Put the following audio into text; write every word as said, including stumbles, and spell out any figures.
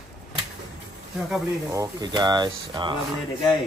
Okey guys. Ah.